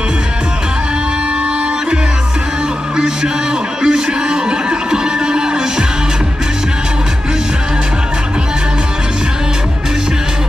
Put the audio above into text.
Atenção, no chão, no chão, bota a palma da mão no chão, no chão, no chão, bota a palma da mão no chão, no chão.